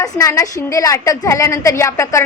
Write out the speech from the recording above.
नाना शिंदेला अटक झाल्यानंतर या प्रकरणात.